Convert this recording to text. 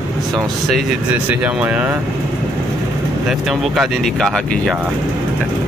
São 6:16 da manhã. Deve ter um bocadinho de carro aqui já.